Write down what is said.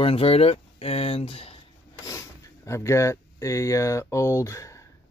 Inverter, and I've got a old